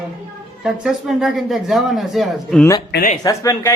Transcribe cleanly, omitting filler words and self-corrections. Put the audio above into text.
ક્યાંક સસ્પેન્ડ રાખીને ક્યાંક જવાના છે આજ. નહીં, સસ્પેન્ડ. કાંઈ.